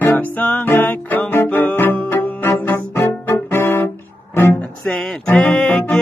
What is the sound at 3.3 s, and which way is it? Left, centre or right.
Brass instrument, left.